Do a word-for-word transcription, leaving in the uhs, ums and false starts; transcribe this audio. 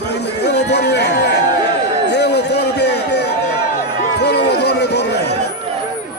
Evo borbe, evo borbe, ponovo dobre borbe.